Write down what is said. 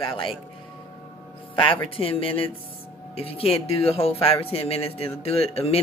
About like 5 or 10 minutes. If you can't do a whole 5 or 10 minutes, then do it a minute.